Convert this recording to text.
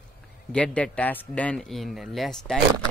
get that task done in less time.